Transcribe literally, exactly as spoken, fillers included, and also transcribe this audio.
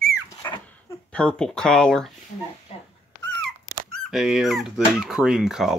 Purple collar and the cream collar.